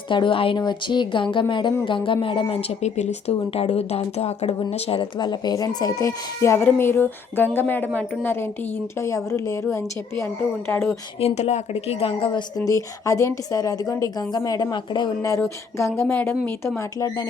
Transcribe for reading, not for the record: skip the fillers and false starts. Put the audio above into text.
ఆయన వచ్చి Ganga madam, Ganga madam అని చెప్పి పిలుస్తూ ఉంటాడు. దాంతో అక్కడ ఉన్న శరత్ వాళ్ళ పేరెంట్స్ అయితే ఎవరు మీరు, గంగ మేడం అంటున్నారేంటి, ఇంట్లో ఎవరు లేరు అని చెప్పి అంటూ ఉంటాడు. ఇంతలో అక్కడికి గంగ వస్తుంది. అదేంటి సార్, అదిగోండి గంగ మేడం అక్కడే ఉన్నారు, గంగ మేడం మీతో మాట్లాడడానికి.